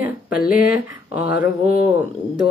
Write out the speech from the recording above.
पल्ले है और वो।